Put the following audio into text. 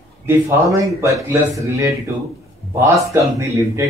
The following particulars related to Boss Company Limited.